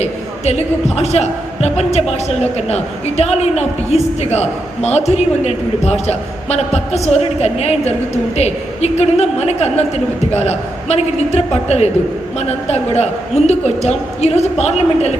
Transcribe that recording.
తెలుగు భాష ప్రపంచ భాషల్లో కన్నా Italian of the ఈస్ట్గా మాధుర్యం ఉందినటువంటి భాష. మన పక్క సోదరుడికి అన్యాయం జరుగుతూ ఉంటే ఇక్కడున్న మనకు అన్నం తినబుద్ధి కాల, మనకి నిద్ర పట్టలేదు. మనంతా కూడా ముందుకు వచ్చాం. ఈరోజు పార్లమెంట్.